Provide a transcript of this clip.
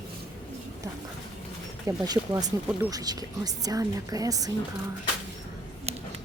Так, я бачу класні подушечки. Ось ця м'якесенька.